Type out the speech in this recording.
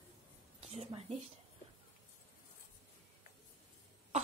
Dieses Mal nicht.